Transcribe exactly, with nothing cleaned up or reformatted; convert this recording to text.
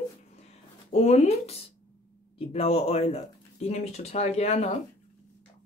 Und die blaue Eule. Die nehme ich total gerne.